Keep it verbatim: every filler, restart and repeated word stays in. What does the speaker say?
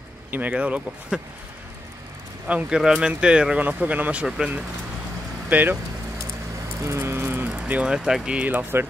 Y me he quedado loco. Aunque realmente reconozco que no me sorprende. Pero mmm, digo, ¿dónde está aquí la oferta?